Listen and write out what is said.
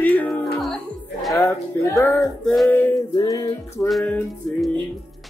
You. Happy birthday, dear Quincy.